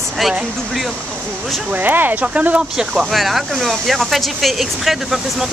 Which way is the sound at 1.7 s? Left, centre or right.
Right.